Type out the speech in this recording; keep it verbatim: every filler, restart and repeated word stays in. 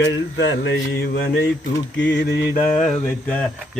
தலைவனை தூக்கிலிட வெற்ற.